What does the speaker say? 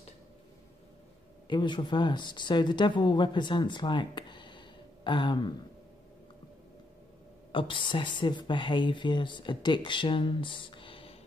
It was reversed. So the devil represents like obsessive behaviors, addictions.